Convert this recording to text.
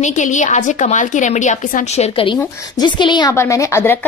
के लिए आज एक कमाल की रेमेडी आपके साथ शेयर करी हूँ, जिसके लिए यहाँ पर मैंने अदरक का